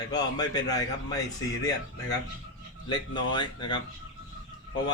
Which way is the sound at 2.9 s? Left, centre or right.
Centre.